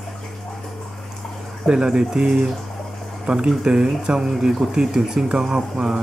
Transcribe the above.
Đây là đề thi toán kinh tế trong cái cuộc thi tuyển sinh cao học.